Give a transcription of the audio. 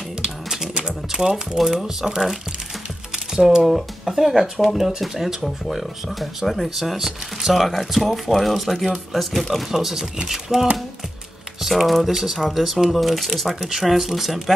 8, 9, 10, 11, 12 foils. Okay. So I think I got 12 nail tips and 12 foils. Okay, so that makes sense. So I got 12 foils. Let's give up closes of each one. So this is how this one looks. It's like a translucent